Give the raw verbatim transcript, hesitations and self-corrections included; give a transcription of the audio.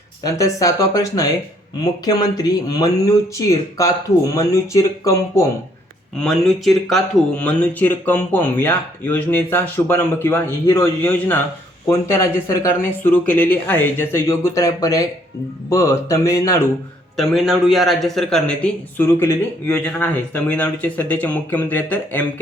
त्यानंतर सातवा प्रश्न आहे, मुख्यमंत्री मन्नुचीर काथू मन्नुचीर कंपोम मन्नुचीर काथू मन्नुचीर कंपोम या योजनेचा शुभारंभ किंवा ही रोज योजना कोणत्या राज्य सरकारने सुरू केलेली आहे? ज्याचं योग्य उत्तर आहे पर्याय ब, तमिळनाडू. तमिळनाडू या राज्य सरकारने ती सुरू केलेली योजना आहे. तमिळनाडूचे सध्याचे मुख्यमंत्री आहेत तर एम के.